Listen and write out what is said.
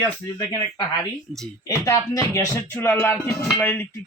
আছে, দেখেন একটা হাঁড়ি। জি। এটা আপনি গ্যাসের চুলা, লার্কির চুলা, ইলেকট্রিক।